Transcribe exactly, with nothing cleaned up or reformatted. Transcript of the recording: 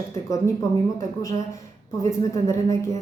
tygodni, pomimo tego, że powiedzmy ten rynek jest